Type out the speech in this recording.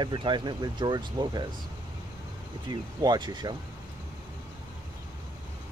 Advertisement with George Lopez, if you watch his show.